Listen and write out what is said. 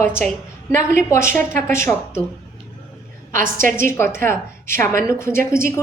চাই, না হলে পশার থাকা শক্ত। আশ্চর্যের কথা, সামান্য খোঁজাখুঁজি।